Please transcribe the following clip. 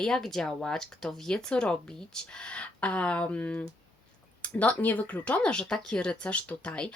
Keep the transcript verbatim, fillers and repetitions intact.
jak działać, kto wie, co robić. Um, no, niewykluczone, że taki rycerz tutaj